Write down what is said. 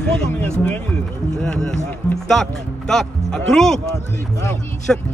Так, так, а друг!